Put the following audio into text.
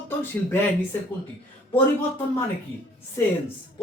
পরিবর্তনশীল ব্যয় নিচের কোনটি? পরিবর্তন মানে কি? চেঞ্জ।